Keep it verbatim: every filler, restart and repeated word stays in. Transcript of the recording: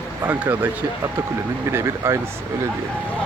Ankara'daki Atakule'nin birebir aynısı, öyle diyelim.